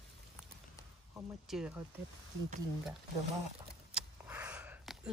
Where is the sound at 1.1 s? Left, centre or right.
Centre.